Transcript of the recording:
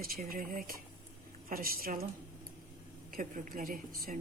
Çevirerek karıştıralım. Köpükleri.